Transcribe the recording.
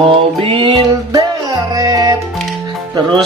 Mobil derek. Terus.